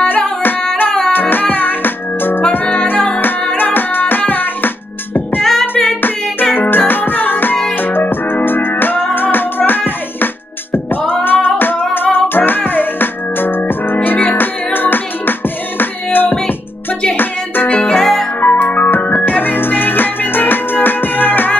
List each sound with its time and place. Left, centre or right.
1.1 s music: left
2.5 s music: left
5.4 s music: centre
5.9 s music: left
11.2 s singing: left
11.9 s music: left
17.8 s music: centre
18.4 s music: left
18.9 s music: left